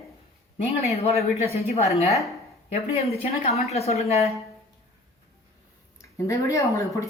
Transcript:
நீங்களும் இது போல் வீட்டில் செஞ்சு பாருங்கள். எப்படி இருந்துச்சுன்னு கமெண்ட்டில் சொல்லுங்கள். இந்த வீடியோ உங்களுக்கு பிடிச்சி.